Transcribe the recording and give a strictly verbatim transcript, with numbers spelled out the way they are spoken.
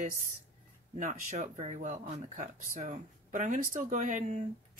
This not show up very well on the cup. So, but I'm gonna still go ahead and